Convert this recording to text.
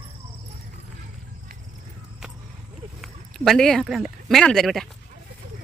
బండి అక్కడే ఉంది, మేనాల దగ్గర పెట్టా.